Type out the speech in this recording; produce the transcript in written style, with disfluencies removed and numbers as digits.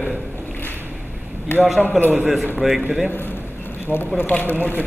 Eu așa îmi călăuzesc proiectele și mă bucură foarte mult că